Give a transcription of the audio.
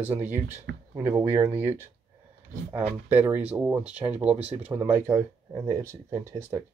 Is in the ute, whenever we're in the ute. Batteries all interchangeable, obviously, between the Mako, and they're absolutely fantastic.